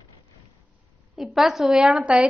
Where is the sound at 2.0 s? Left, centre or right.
Right.